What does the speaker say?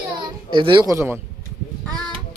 Evde yok o zaman. Aa.